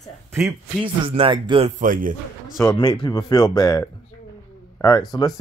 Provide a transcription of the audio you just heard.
Pizza's not good for you, so it makes people feel bad. All right, so let's